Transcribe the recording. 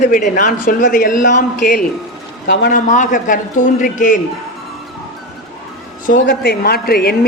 விடு. நான் சொல்வதையெல்லாம் கேள். கவனமாக கருத்தூன்றி கேள். சோகத்தை மாற்று. என்.